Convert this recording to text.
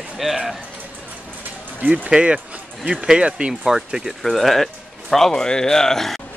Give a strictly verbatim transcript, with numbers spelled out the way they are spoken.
Yeah. You'd pay a, you'd pay a theme park ticket for that. Probably, yeah.